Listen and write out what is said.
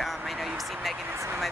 I know you've seen Megan in some of my